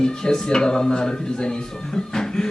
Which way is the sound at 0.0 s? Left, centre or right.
Centre.